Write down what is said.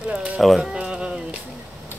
Hello.